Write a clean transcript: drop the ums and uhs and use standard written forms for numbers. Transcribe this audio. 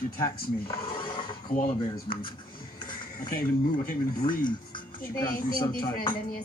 She attacks me. Koala bears me. I can't even move. I can't even breathe. She grabs me Today I think so tight. Different than.